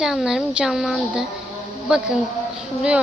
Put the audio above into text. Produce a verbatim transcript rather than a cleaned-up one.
Fidanlarım canlandı. Bakın, suluyorum.